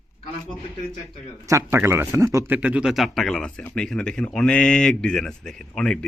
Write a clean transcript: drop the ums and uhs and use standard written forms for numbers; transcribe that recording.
Colour প্রত্যেকটারই চারটা colour. চারটা colour আছে না? প্রত্যেকটা জুতা চারটা কালার আছে। আপনি এখানে দেখেন অনেক ডিজাইন আছে, দেখেন অনেক।